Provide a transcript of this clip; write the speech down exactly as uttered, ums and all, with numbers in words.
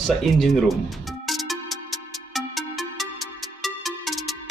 Sa engine room.